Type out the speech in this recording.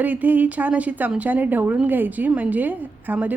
तर इथे ही छान अशी चमच्याने ढवळून घ्यायची, म्हणजे ह्यामध्ये.